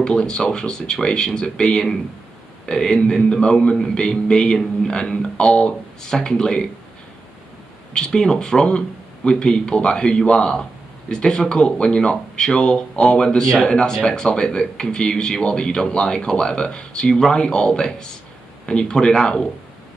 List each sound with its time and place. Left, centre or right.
0.0 s speech: centre
7.9 s speech: centre